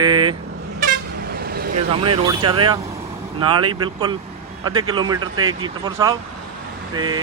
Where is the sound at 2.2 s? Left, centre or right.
Centre.